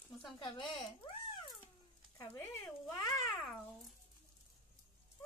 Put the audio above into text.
মুসান খাবে? খাবে? ওয়াও।